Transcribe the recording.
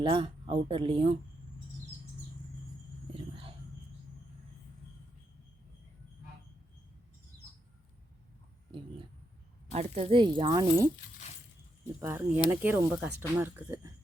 அவுட்டர்லேயும் இருங்க. இவங்க அடுத்தது யானி. பாருங்கள், எனக்கே ரொம்ப கஷ்டமாக இருக்குது.